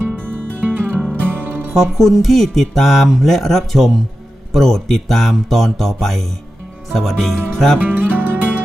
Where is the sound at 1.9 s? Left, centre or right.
Centre.